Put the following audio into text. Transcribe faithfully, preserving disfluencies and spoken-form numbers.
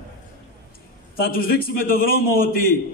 Θα τους δείξουμε το δρόμο ότι